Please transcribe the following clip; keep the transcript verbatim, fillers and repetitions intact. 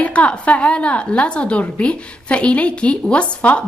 طريقة فعالة لا تضر به، فإليك وصفة.